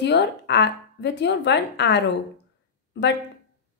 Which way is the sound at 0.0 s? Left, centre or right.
Left.